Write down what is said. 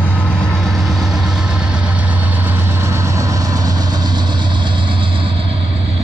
(no speech)